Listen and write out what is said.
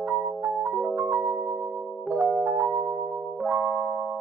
(no speech)